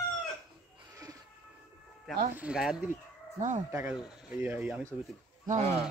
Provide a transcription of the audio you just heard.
গায়ে হাত দিবি? না। টাকা দেবো। এই আমি ছবি তুলি। না।